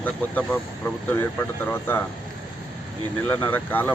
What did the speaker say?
కొత్త ప్రభుత్వం ఏర్పడిన తర్వాత ఈ నెలన్నర కాలం.